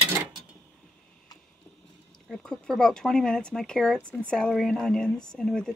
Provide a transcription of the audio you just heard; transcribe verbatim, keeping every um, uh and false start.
I've cooked for about twenty minutes my carrots and celery and onions, and with the